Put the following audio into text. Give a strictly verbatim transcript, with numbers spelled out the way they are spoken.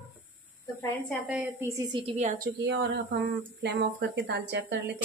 तो फ्रेंड्स यहाँ पे तीसरी सीटी भी आ चुकी है और अब हम फ्लेम ऑफ करके दाल चेक कर लेते हैं।